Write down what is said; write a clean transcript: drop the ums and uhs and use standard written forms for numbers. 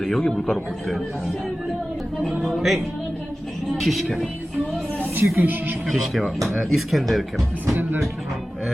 여기 물가로 볼 때. Hey, şiş kebap. Chicken shish kebab. Şiş kebap. İskender kebap. İskender kebab.